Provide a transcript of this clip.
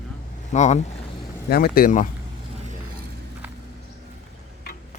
นอน ยังไม่ตื่นมั้